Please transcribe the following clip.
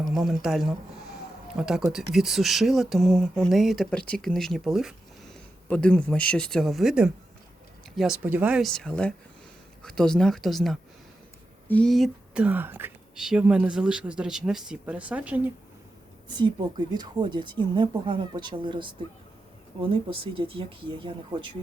Моментально отак от відсушила, тому у неї тепер тільки нижній полив. Подивимося, що з цього вийде. Я сподіваюся, але хто зна, хто зна. І так, ще в мене залишились, до речі, не всі пересаджені. Ці поки відходять і непогано почали рости. Вони посидять як є. Я не хочу.